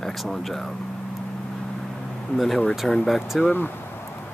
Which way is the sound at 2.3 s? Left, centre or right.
Centre.